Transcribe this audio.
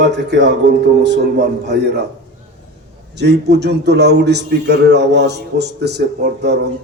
থেকে আগন্ত মুসলমান ভাইয়েরা, যেই পর্যন্ত লাউড স্পিকারের আওয়াজ পৌঁছতেছে পর্দার।